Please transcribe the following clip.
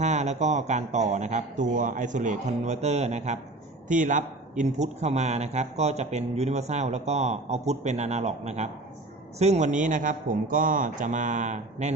ค่าแล้วก็การต่อนะครับตัว isolate converter นะครับที่รับ input เข้ามานะครับ ก็จะเป็น universal แล้วก็ output เป็น analog นะครับ ซึ่งวันนี้นะครับผมก็จะมาแนะ